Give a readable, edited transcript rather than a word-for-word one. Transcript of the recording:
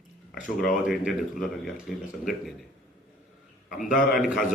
अशोक रावत यांच्या नेतृत्वाखाली असलेल्या संघटनेने आमदार आणि खासदार.